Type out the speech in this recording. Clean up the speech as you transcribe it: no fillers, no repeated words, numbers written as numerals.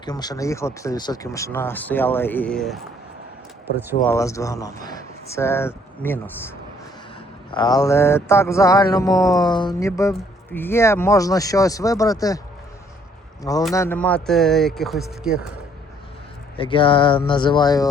Машина їхала, 50% машина стояла і працювала з двигуном. Це мінус. Але так в загальному ніби є, можна щось вибрати. Головне не мати якихось таких, як я називаю.